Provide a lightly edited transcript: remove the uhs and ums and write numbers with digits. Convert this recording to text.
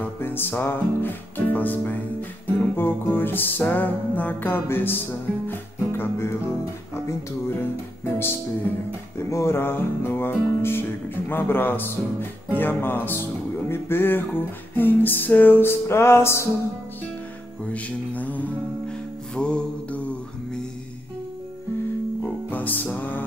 Pensar que faz bem ter um pouco de céu na cabeça, no cabelo, a pintura, meu espelho, demorar no aconchego de um abraço, me amasso, eu me perco em seus braços. Hoje não vou dormir, vou passar.